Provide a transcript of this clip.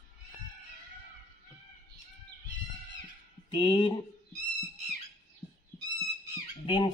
3 दिन।